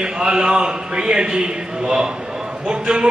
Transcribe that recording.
آلاڻ پرينء جي. پٽ.